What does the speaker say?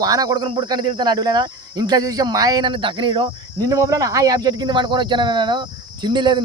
వాన కొడుకుని పుడుకని తిరుగుతాను అడవులైనా. ఇంట్లో చూసి మా ఆయన నన్ను దక్కనీడు. నిన్ను మొబైల్ ఆ యాప్ చెట్టు కింద వండుకొని వచ్చాను నేను. తిండి లేదు.